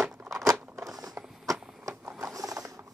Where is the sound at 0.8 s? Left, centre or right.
Right.